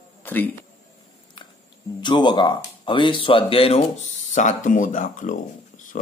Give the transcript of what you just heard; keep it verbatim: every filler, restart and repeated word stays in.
three. જો બકા, હવે સ્વાધ્યાયનો સાતમો દાખલો.